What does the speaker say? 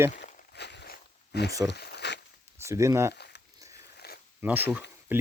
Мусор сюди на нашу.